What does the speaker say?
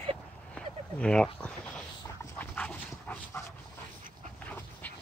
Yeah.